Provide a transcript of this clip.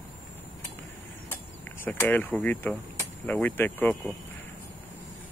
Sacar el juguito, la agüita de coco.